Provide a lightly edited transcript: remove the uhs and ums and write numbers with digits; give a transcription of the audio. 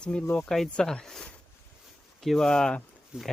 मी लोकायचा किंवा.